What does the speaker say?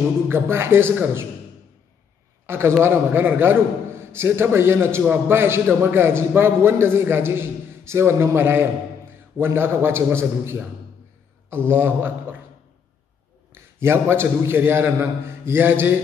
Huɗu gaba ɗaya suka rasu. Aka zo ana maganar gado, sai ta bayyana cewa ba shi da magaji, babu wanda zai gaje shi sai wannan marayan wanda aka ƙwace masa dukiya. Allahu akbar. Ya ƙwace dukiyar yaron nan, ya je.